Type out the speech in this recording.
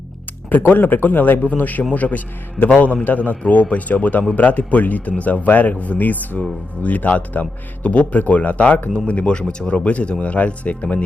Прикольно, прикольно, але якби воно ще, може, якось давало нам літати над пропастю, або там вибрати політ, там, не знаю, вверх, вниз літати там, то було б прикольно. А так, ну, ми не можемо цього робити, тому, на жаль, це, як на мене,